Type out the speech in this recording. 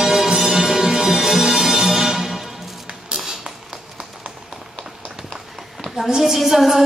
양시진 선수.